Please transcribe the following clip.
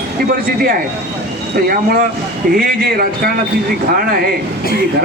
ही परिस्थिती आहे. तर यामुळं हे जे राजकारणातली जी घाण आहे, ती जी.